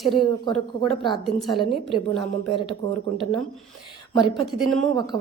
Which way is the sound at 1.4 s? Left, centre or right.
Centre.